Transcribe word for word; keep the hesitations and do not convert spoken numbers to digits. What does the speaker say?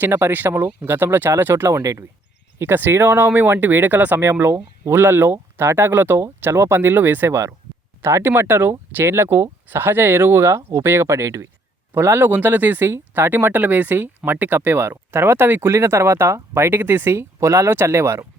చిన్న పరిశ్రమలు గతంలో చాలా చోట్ల ఉండేటివి. ఇక శ్రీరామనవమి వంటి వేడుకల సమయంలో ఊళ్ళల్లో తాటాకులతో చలువ పందిళ్ళు వేసేవారు. తాటి మట్టలు చేన్లకు సహజ ఎరువుగా ఉపయోగపడేటివి. పొలాల్లో గుంతలు తీసి తాటి మట్టలు వేసి మట్టి కప్పేవారు. తర్వాత అవి కుళ్ళిన తర్వాత బయటికి తీసి పొలాల్లో చల్లేవారు.